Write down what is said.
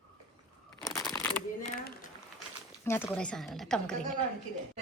ഇതിനകത്ത് കുറേ സാധനങ്ങളുണ്ട്, നമുക്ക് തിന്നാം.